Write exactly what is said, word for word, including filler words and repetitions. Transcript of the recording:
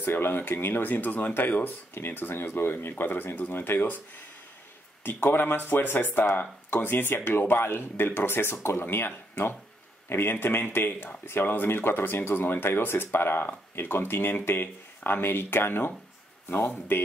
Estoy hablando de que en mil novecientos noventa y dos, quinientos años luego de mil cuatrocientos noventa y dos, cobra más fuerza esta conciencia global del proceso colonial, ¿no? Evidentemente, si hablamos de mil cuatrocientos noventa y dos, es para el continente americano, ¿no? De